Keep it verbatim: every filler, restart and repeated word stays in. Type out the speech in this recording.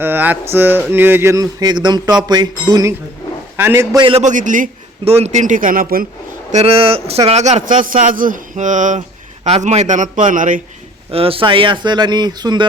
अ, आजचं नियोजन एकदम टॉप आहे. दोन्ही अनेक बैलं बघितली दोन तीन ठिकाण आपण, तर अ, सगळा घरचा साज अ, आज मैदानात पळणार आहे. अ, साई असेल आणि सुंदर.